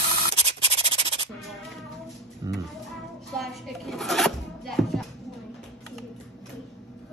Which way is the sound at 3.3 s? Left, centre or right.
Centre.